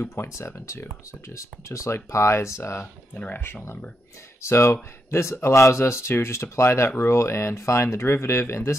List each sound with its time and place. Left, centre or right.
0.1 s speech: left
3.2 s speech: left
4.4 s speech: left